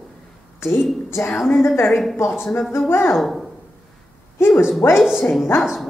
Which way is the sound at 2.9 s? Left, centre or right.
Left.